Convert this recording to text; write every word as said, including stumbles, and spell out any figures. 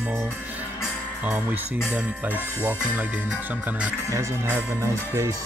Um, we see them like walking like they in some kind of. Yes, and have a nice day.